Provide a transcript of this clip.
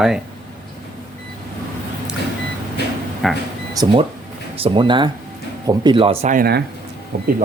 อ่ะสมมตินะ ผมปิดหลอดไส้นะ ผมปิด